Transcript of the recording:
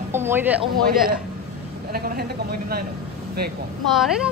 思い出、思い出。あれ、この辺とか思い出ないの？ベーコン。まああれだ。